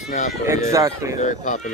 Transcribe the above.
Snapper, exactly. Yeah, very popular.